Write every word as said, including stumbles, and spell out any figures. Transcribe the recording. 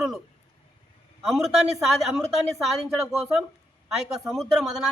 అమృతాన్ని సాధి అమృతాన్ని సాధించడం కోసం ఆ యొక్క సముద్ర మదనాన్ని.